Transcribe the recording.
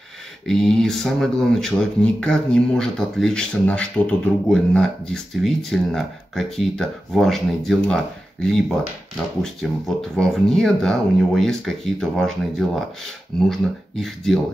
И самое главное, человек никак не может отвлечься на что-то другое, на действительно какие-то важные дела. Либо, допустим, вот вовне, да, у него есть какие-то важные дела, нужно их делать.